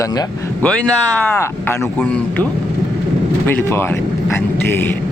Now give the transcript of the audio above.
గోవిందా అనుకుంటూ వెళ్ళిపోవాలి, అంతే.